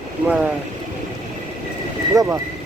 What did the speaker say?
Ma. Ngapa?